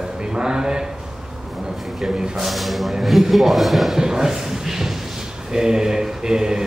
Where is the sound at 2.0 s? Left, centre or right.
Centre.